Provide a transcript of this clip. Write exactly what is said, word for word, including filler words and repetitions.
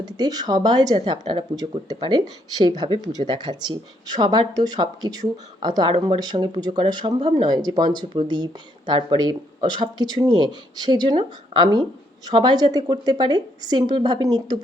সবাই যাতে আপনারা পুজো করতে পারেন সেইভাবে পুজো দেখাচ্ছি। সবার তো সব কিছু অত আড়ম্বরের সঙ্গে পুজো করা সম্ভব নয় যে পঞ্চপ্রদীপ তারপরে সব কিছু নিয়ে, সেই জন্য আমি সবাই যাতে করতে পারে সিম্পলভাবে নিত্য।